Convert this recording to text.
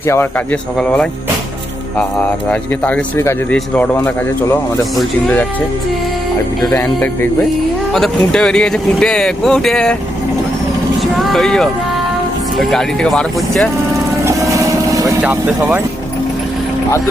আবার কাজে সকালবেলায়, আর আজকে তারকেশ্বরী কাজে দিয়েছে, রড বাঁধা কাজে। চলো, আমাদের হোল টিমটা যাচ্ছে, আর ভিডিওটা এন্ড তক দেখবে। আমাদের কুঁটে বেরিয়ে গেছে, কুঁটে কুঁটে ওই গাড়ি থেকে বার করছে, এবার চাপবে সবাই। আর।